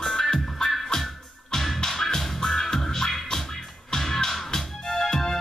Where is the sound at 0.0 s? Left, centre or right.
Centre.